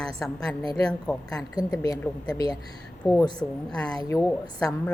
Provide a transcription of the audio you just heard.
สัมพันธ์ในเรื่องของการขึ้นทะเบียนลงทะเบียนผู้สูงอายุสำหรับ